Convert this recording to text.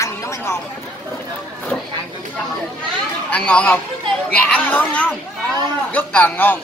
Ăn nó mới ngon. Ăn ngon không? Gà ăn ngon không? Rất là ngon.